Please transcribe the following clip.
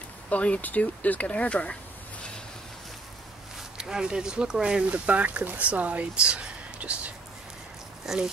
All you need to do is get a hairdryer. And just look around the back and the sides, just any